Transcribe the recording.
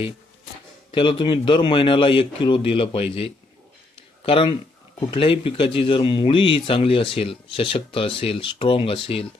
त्याला तुम्ही दर महिन्याला 1 किलो दिलं पाहिजे, कारण कुठल्याही पिकाची जर मुळी ही चांगली असेल, सशक्त असेल, स्ट्रॉंग असेल.